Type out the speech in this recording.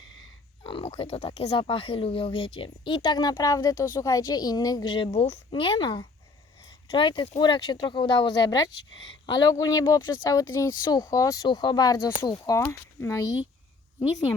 A muchy to takie zapachy lubią, wiecie. I tak naprawdę to, słuchajcie, innych grzybów nie ma. Wczoraj tych kurek się trochę udało zebrać, ale ogólnie było przez cały tydzień sucho, sucho, bardzo sucho. No i nic nie ma.